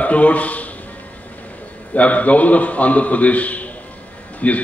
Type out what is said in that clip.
Afterwards, as Governor of Andhra Pradesh, he has